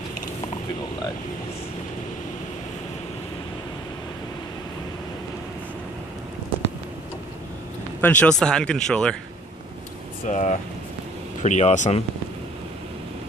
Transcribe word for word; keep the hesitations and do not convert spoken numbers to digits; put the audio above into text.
Big old eyepiece. Ben, show us the hand controller. It's uh, pretty awesome.